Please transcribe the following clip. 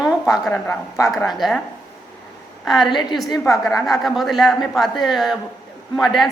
பார்க்குறாங்க, ரிலேட்டிவ்ஸ்லேயும் பார்க்குறாங்க, அக்கம் பக்கத்தில் எல்லாருமே பார்த்து டான்ஸ்.